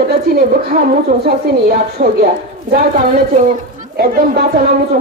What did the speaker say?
Chini bwkha muchungsak chini yak sokya, jar karone chwng ekdom bachana muchung.